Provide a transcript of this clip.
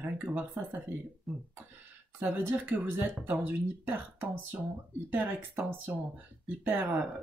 Rien que voir ça, ça fait... Ça veut dire que vous êtes dans une hypertension, hyperextension, hyper...